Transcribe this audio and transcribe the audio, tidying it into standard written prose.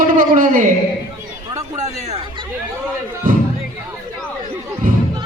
கொண்டு போக கூடாது. தொடக்கூடாது.